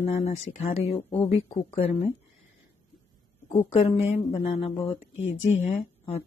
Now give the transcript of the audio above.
बनाना सिखा रही हूँ, वो भी कुकर में। कुकर में बनाना बहुत इजी है और।